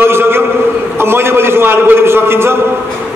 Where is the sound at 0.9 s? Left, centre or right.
Right.